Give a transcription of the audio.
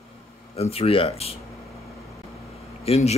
and 3x. In